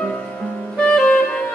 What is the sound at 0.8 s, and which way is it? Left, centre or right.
Music, centre.